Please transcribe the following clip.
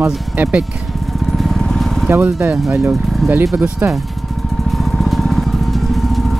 Was epic. क्या बोलते हैं भाई लोग, गली पे घुसता है।